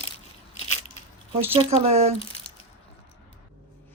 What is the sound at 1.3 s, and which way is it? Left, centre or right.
Speech, right.